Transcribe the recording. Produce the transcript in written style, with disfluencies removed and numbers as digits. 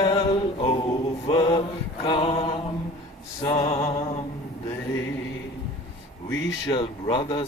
Overcome someday. We shall, brothers.